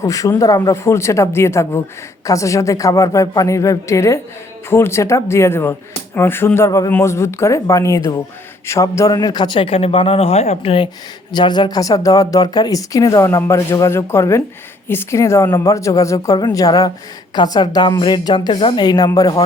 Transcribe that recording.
খুব সুন্দর আমরা full set দিয়ে থাকবো। খাঁচার সাথে খাবার পাইপ, পানির পাইপ টেরে full set দিয়ে দেবো এবং সুন্দরভাবে মজবুত করে বানিয়ে দেবো। সব ধরনের খাঁচা এখানে বানানো হয়। আপনি যার যার খাঁচা দেওয়ার দরকার স্ক্রিনে দেওয়া নাম্বারে যোগাযোগ করবেন, স্ক্রিনে দেওয়া নাম্বার যোগাযোগ করবেন। যারা খাঁচার দাম রেট জানতে চান এই নাম্বারে।